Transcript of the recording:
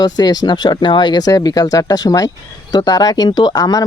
হচ্ছে স্ন্যাপশট নেওয়া হয়ে গেছে বিকাল 4টার সময়। তো তারা কিন্তু আমার।